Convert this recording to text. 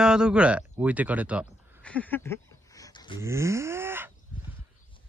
ヤードぐらい置いてかれた。